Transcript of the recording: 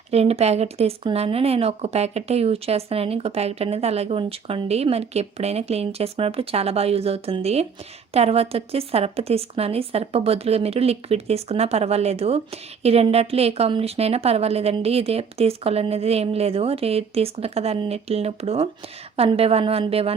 2 ప్యాకెట్లు తీసుకున్నాను. నేను ఒక ప్యాకెటే యూజ్ చేస్తానండి. ఇంకో ప్యాకెట్ అనేది అలాగే ఉంచుకోండి. మనకి ఎప్పుడైనా క్లీన్ చేసుకున్నప్పుడు చాలా బాగా యూజ్ అవుతుంది. తర్వాత వచ్చి సర్ఫ్ తీసుకున్నాను. ఈ సర్ఫ్ బదులుగా మీరు లిక్విడ్ తీసుకున్నా పర్వాలేదు. ఈ రెండిట్లో ఏ కాంబినేషన్ అయినా పర్వాలేదండి. ఇదే తీసుకోవాలనేది ఏం లేదు. రేట్ తీసుకున్న కదా అన్నిటిని ఇప్పుడు 1 by 1 1 by 1.